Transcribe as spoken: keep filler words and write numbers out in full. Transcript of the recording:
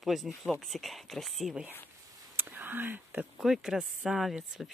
Поздний флоксик красивый. Ой, такой красавец вообще.